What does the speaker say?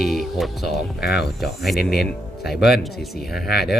4 6 2 อ้าว เจาะให้เน้นๆ ใส่เบิ้ล 4 4 5 5 เด้อ